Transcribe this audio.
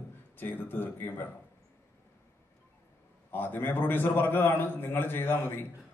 ചെയ്ത് തീർക്കുകയും വേണം. ആദ്യമേ പ്രൊഡ്യൂസർ പറഞ്ഞതാണ്, നിങ്ങൾ ചെയ്താൽ മതി.